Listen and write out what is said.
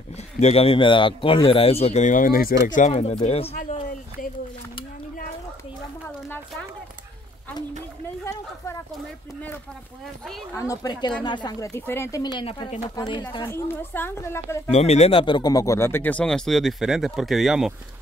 Yo que a mí me daba cólera eso, que mi mami nos hiciera exámenes de eso. A lo de la niña Milagros, que íbamos a donar sangre, a mí me dijeron que fuera a comer primero para poder ir. Ah, no, pero es que donar sangre es diferente, Milena, porque no podés estar. Y no es sangre la que le están No, Milena, pero como acordate que son estudios diferentes, porque digamos,